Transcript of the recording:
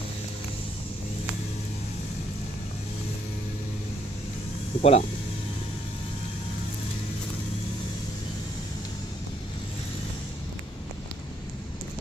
போகலாம்.